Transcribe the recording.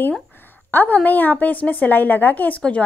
अब हमें यहाँ पे इसमें सिलाई लगा के इसको।